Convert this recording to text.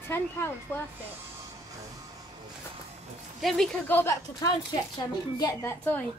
£10 worth it. Then we could go back to Poundstretcher and we can get that toy.